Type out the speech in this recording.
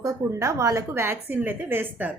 సోకకుండా వాళ్ళకు వ్యాక్సిన్లు అయితే వేస్తారు.